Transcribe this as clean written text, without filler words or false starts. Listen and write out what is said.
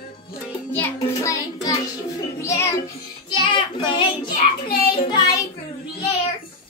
Jet plane flying through the air. Jet plane flying through the air.